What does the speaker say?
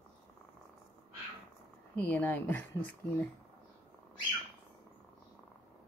هي نايمة مسكينة.